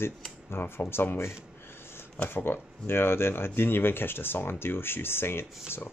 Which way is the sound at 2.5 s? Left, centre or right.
Left.